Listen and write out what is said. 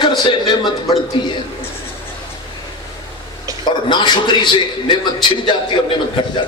से नेमत बढ़ती है और नाशुक्री से नेमत छिन जाती है और नेमत घट जाती।